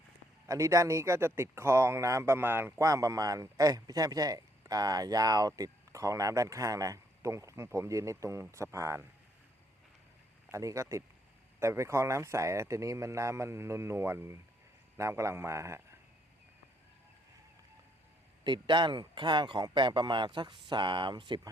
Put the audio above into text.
อันนี้ด้านนี้ก็จะติดคลองน้ำประมาณกว้างประมาณ เอ้ยไม่ใช่ไม่ใช่ ยาวติดคลองน้ำด้านข้างนะ ตรงผมยืนนี่ตรงสะพาน อันนี้ก็ติดแต่เป็นคลองน้ำใสนะทีนี้มันน้ำมันนวลๆน้ำกำลังมาฮะ ติดด้านข้างของแปลงประมาณสัก